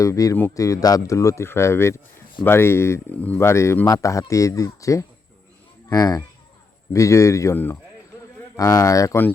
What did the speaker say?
বীর মুক্তিযোদ্ধা আব্দুল লতিফ সাহেবের বাড়ি বাড়ি মাথা হাতিয়ে দিচ্ছে, হ্যাঁ, বিজয়ের জন্য। হ্যাঁ, এখন।